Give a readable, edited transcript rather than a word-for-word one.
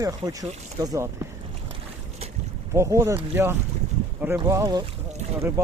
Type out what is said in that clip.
Я хочу сказати? Погода для рибалок.